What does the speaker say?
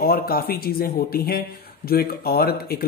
और काफी चीजें होती हैं जो एक औरत, एक